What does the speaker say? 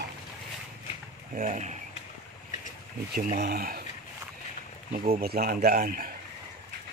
Ayan. Medyo magubat lang ang daan.